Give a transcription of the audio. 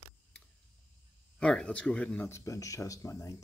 All right, let's go ahead and let's bench test my